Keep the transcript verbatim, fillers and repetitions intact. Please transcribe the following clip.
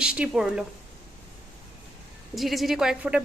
বৃষ্টি পড়লো, ঝিরিঝিরি কয়েক ফোঁটা।